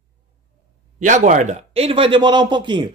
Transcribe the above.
E aguarda. Ele vai demorar um pouquinho.